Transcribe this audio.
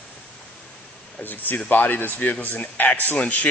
As you can see, the body of this vehicle is in excellent shape.